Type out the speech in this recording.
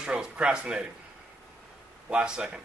Procrastinating. Last second.